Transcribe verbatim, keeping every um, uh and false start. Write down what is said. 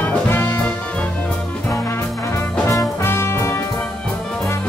(no speech)